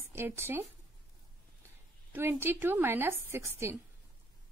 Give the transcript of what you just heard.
A3, 22 minus 16.